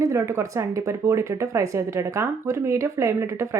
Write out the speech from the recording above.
ഇതിലോട്ട് കുറച്ച് അണ്ടിപ്പരിപ്പ് കൂടി ഇട്ടിട്ട് ഫ്രൈ ചെയ്തിട്ടെടുക്കാം. ഒരു മീഡിയം ഫ്ലെയിമിലിട്ടിട്ട് ഫ്രൈ.